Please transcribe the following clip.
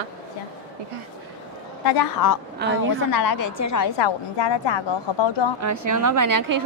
行，你看。大家好，我现在来给介绍一下我们家的价格和包装。行，老板娘可以说。